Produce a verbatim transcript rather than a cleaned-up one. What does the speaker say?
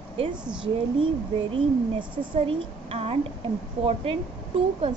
is really very necessary and important to.